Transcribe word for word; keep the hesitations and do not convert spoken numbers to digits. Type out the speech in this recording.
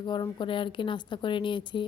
গরম করে আর কি নাস্তা করে নিয়েছি।